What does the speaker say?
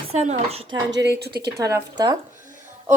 Sen al şu tencereyi, tut iki taraftan.